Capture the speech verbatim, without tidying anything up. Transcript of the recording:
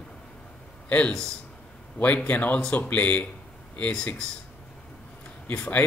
Else, white can also play a six. If